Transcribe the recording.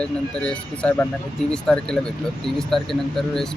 नंतर SP साहेबांना मी 23 तारखेला भेटलो. 23 तारखेनंतर.